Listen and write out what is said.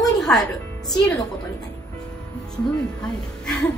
上に入るシールのことになります。その上に入る。